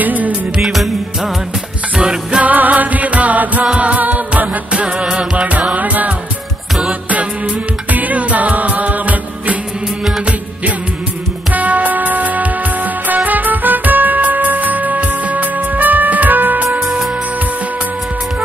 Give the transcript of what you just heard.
ദിവൻ താൻ. സ്വർഗാധിനാഥ മഹത്വമണാള സ്തോത്രം തിരുനാമത്തിന്നു നിത്യം.